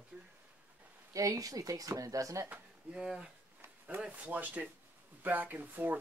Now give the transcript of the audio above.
Yeah, it usually takes a minute, doesn't it? Yeah. And I flushed it back and forth.